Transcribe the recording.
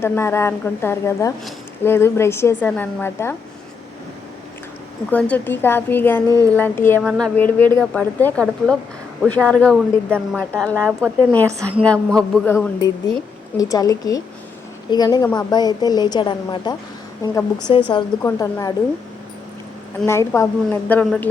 తింటున్నారా అనుకుంటారు కదా, లేదు బ్రష్ చేశాను అనమాట. కొంచెం టీ కాఫీ కానీ ఇలాంటివి ఏమన్నా వేడివేడిగా పడితే కడుపులో హుషారుగా ఉండిద్ది అనమాట. లేకపోతే నీరసంగా మబ్బుగా ఉండిద్ది ఈ చలికి. ఇక ఇంకా మా అబ్బాయి అయితే లేచాడనమాట. ఇంకా బుక్స్ అవి సర్దుకుంటున్నాడు. నైట్ పాపం నిద్ర ఉండట్లేదు.